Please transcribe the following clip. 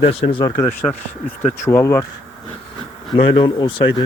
Derseniz arkadaşlar, üstte çuval var. Naylon olsaydı.